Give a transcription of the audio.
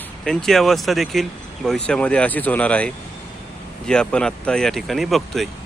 त्यांची अवस्था देखील भविष्यामध्ये अशीच होणार आहे, जी आपण आत्ता या ठिकाणी बघतोय.